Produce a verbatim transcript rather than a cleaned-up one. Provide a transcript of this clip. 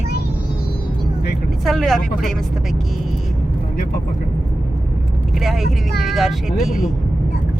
आणि चाललोय आम्ही पुढे मस्तपैकी. इकडे आहे हिरवी हिरवीगार शेती.